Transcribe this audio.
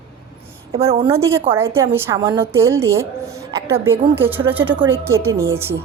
এবার অন্যদিকে কড়াইতে আমি সামান্য তেল দিয়ে একটা বেগুনকে ছোটো ছোটো করে কেটে নিয়েছি।